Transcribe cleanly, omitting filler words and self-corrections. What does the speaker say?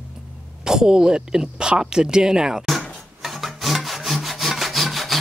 Pull it and pop the dent out.